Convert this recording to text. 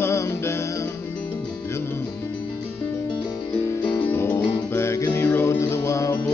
'Em down, Dillon. Old Bagany rode to the wild.